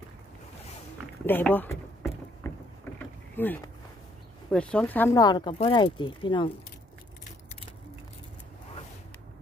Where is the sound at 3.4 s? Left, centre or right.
Centre.